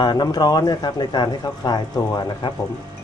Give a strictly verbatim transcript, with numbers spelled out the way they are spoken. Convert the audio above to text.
น้ำร้อนเนี่ยครับในการให้เขาคลายตัวนะครับผม